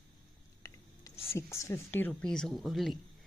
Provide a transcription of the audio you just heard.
650 rupees only.